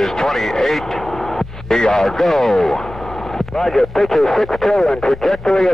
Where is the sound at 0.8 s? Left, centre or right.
Centre.